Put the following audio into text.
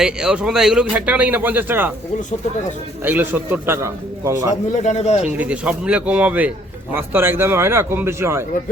ও সময় এগুলো কি 60 টাকা নাকি না 50 টাকা? ওগুলো 70 টাকা। এগুলো 70 টাকা গঙ্গা সব মিলে ডানে ভাই। চিংড়ি দিয়ে সব মিলে কম হবে। মাছ তো আর একদমই হয় না, কম বেশি হয়।